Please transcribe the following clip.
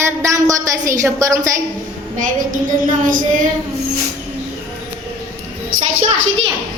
দাম কত আছে হিসাব করুন চাই। ভাই, কিন্তু দাম আছে 480 টাকা।